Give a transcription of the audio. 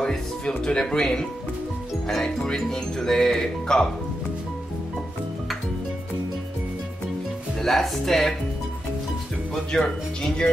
It's filled to the brim, and I put it into the cup. The last step is to put your ginger.